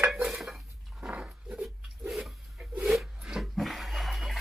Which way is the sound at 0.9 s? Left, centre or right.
Right.